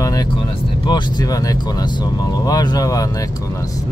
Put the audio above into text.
Neko nas ne poštiva, neko nas omalovažava, neko nas